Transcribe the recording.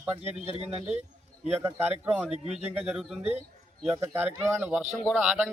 ఏర్పాటు చేయడం జరిగిందండి. ఈ యొక్క కార్యక్రమం దిగ్విజయంగా జరుగుతుంది. ఈ యొక్క కార్యక్రమాన్ని వర్షం కూడా ఆటంకం.